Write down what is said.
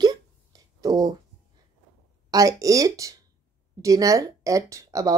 है, तो I ate dinner at about.